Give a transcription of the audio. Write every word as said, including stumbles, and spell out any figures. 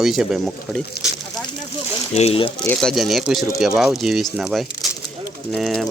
આવી છે ભાઈ મગફળી, જોઈ લો, એક હજાર ને એકવીસ રૂપિયા ભાવ જીવીસના ભાઈ. ને.